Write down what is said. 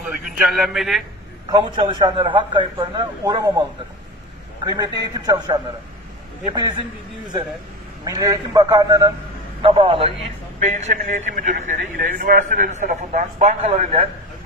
Güncellenmeli, kamu çalışanları hak kayıplarına uğramamalıdır. Kıymetli eğitim çalışanları, hepinizin bildiği üzere Milli Eğitim Bakanlığı'na bağlı il ve ilçe Milli Eğitim Müdürlükleri ile üniversitelerimiz tarafından bankalar ile